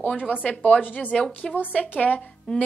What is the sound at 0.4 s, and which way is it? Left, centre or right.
Speech, left.